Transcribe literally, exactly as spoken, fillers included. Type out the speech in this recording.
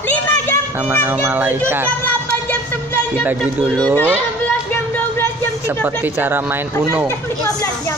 Nama-nama malaikat dibagi dulu seperti cara main Uno.